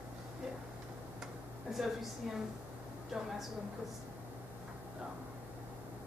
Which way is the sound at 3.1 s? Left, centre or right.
Centre.